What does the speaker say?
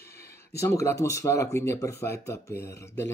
Diciamo che l'atmosfera quindi è perfetta per delle